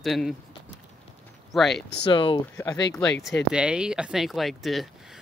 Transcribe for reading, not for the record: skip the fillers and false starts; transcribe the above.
Right. So I think like today, I think like the